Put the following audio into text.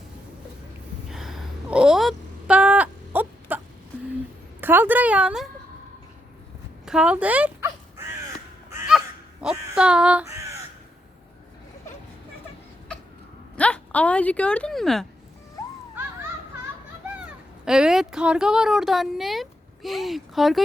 Hoppa. Hoppa. Kaldır ayağını. Kaldır. Hoppa. Heh, ağacı gördün mü? Evet, karga var orada annem. Karga.